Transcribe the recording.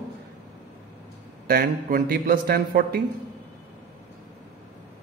Tan 20 plus tan 40.